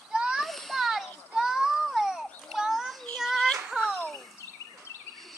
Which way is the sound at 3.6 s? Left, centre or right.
Centre.